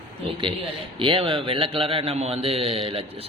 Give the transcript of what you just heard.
Okay. ஏன் வெள்ளை கலராக நம்ம வந்து?